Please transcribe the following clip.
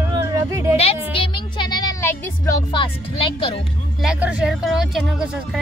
That's gaming channel and like this vlog fast. Like करो, like करो, share करो, channel को सब्सक्राइब।